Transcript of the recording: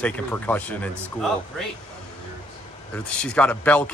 Taking percussion in school. Oh, great. She's got a bell.